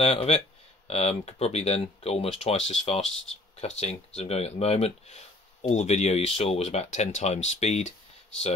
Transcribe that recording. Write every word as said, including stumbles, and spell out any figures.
Out of it. Um, could probably then go almost twice as fast cutting as I'm going at the moment. All the video you saw was about ten times speed, so.